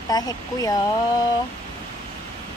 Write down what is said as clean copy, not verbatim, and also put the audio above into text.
다 했고요.